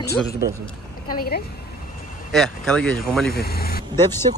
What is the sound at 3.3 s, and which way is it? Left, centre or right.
Speech, left.